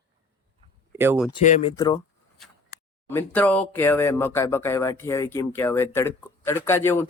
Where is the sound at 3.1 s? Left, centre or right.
Centre.